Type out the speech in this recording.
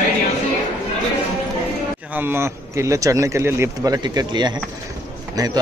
हम किले चढ़ने के लिए लिफ्ट वाला टिकट लिए हैं, नहीं तो।